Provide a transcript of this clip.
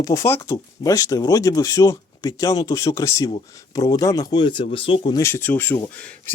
По факту, бачите, вроде бы все підтягнуто, все красиво. Провода знаходяться високо, нижче цього всього. Всі.